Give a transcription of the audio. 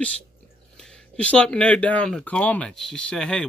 Just let me know down in the comments. Just say, hey,